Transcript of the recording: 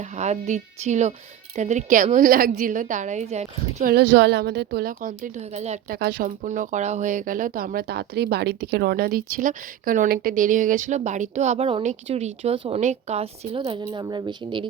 হাত দিচ্ছিল, তাদের কেমন লাগছিল তারাই জানে। চলো, জল আমাদের তোলা কমপ্লিট হয়ে গেল, একটা কাজ সম্পূর্ণ করা হয়ে গেল। তো আমরা তাড়াতাড়ি বাড়ির দিকে রওনা দিচ্ছিলাম, কারণ অনেকটা দেরি হয়ে গেছিলো। বাড়িতেও আবার অনেক কিছু রিচুয়ালস, অনেক কাজ ছিল, তার জন্য আমরা বেশি দেরি।